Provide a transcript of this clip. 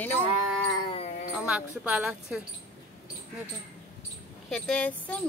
ও মাংস পালাচ্ছে, খেতে এসছে।